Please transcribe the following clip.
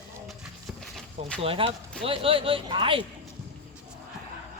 ส่งสวยครับ เอ้ยเอ้ยเอ้ยตาย